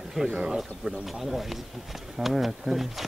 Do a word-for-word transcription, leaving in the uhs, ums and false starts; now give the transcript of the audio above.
他不能。